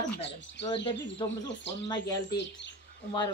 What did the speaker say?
Benim. Böyle bir videomuzun sonuna geldik. Umarım.